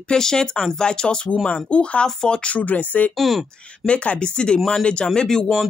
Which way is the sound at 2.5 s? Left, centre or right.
Left.